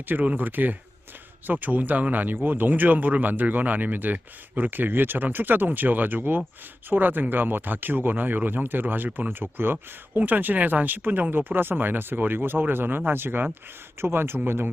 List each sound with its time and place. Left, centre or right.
0.1 s speech: right